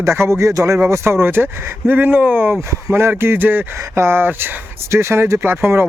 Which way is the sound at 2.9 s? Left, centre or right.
Right.